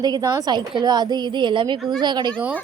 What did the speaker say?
தான் சைக்கிள் அது இது எல்லாமே புதுசாக கிடைக்கும்.